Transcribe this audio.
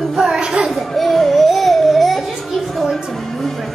It just keeps going to mover.